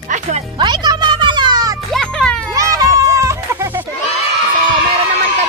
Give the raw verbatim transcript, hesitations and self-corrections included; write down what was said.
Ay, wala. Ay, ikaw, Mama Lot! Yeah! Yeah! So, meron naman kami.